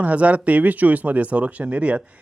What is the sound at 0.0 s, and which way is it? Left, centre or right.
Speech, right.